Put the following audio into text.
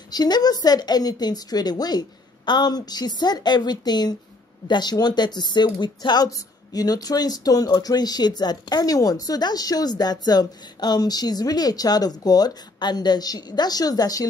She never said anything straight away. She said everything that she wanted to say without throwing stone or throwing shades at anyone. So that shows that she's really a child of God, and that shows that she